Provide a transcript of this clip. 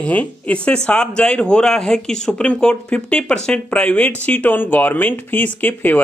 हैं। इससे साफ जाहिर हो रहा है कि Supreme Court 50% private seat on government fees के फेवर।